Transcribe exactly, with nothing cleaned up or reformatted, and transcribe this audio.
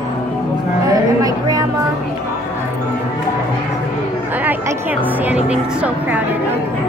Uh, and my grandma. I, I can't see anything, it's so crowded. Okay.